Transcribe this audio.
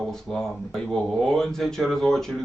Православних. А й вогонь цей через очі.